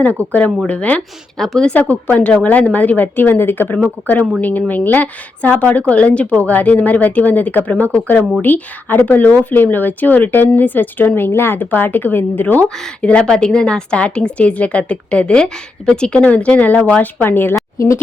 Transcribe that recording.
நான் குக்கரை மூடுவேன். புதுசாக குக் பண்ணுறவங்களாம் இந்த மாதிரி வற்றி வந்ததுக்கப்புறமா குக்கரை மூடிங்கன்னு வைங்களேன், சாப்பாடு குழஞ்சி போகாது. இந்த மாதிரி வற்றி வந்ததுக்கப்புறமா குக்கரை மூடி அடுப்பை லோ ஃப்ளேமில் வச்சு ஒரு 10 மினிட்ஸ் வச்சுட்டோன்னு வைங்களேன், அது பாட்டுக்கு வெந்துடும். இதெல்லாம் பார்த்திங்கன்னா நான் ஸ்டார்டிங் ஸ்டேஜில் கற்றுக்கிட்டது. இப்போ சிக்கனை வந்துட்டு நல்லா வாஷ் பண்ணிடலாம். இன்றைக்கி.